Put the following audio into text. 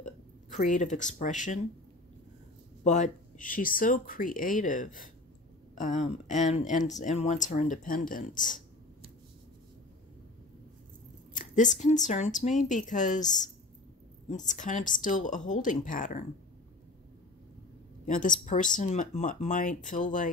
creative expression, but she's so creative and wants her independence. This concerns me because it's kind of still a holding pattern. You know, this person might feel like